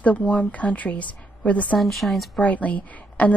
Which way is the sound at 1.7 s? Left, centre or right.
Centre.